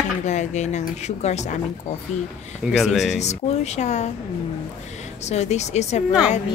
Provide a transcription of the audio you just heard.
Siya naglalagay ng sugar sa aming coffee. Ang So, since sa galing. School siya. So, this is a bread.